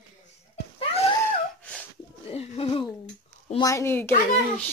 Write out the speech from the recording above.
We might need to get a new.